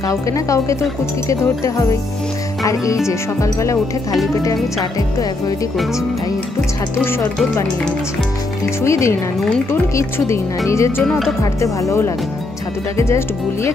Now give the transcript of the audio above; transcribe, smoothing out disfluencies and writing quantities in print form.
কাউকে না কাউকে তো পুচকিকে ধরতে হবেই। আর এই যে সকালবেলা উঠে খালি পেটে আমি চাটা একটু অ্যাভয়েডই করছি, তাই একটু ছাতুর শরবত বানিয়ে নিচ্ছি। কিছুই দিই না, নুন টুন কিচ্ছু দিই না, নিজের জন্য অত খাটতে ভালোও লাগে না। ছাতুটাকে জাস্ট গুলিয়ে।